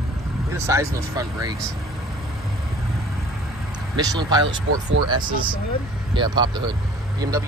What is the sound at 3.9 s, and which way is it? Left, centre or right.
Speech, centre.